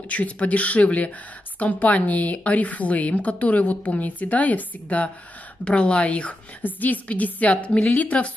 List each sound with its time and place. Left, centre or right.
0.1 s a woman's voice: left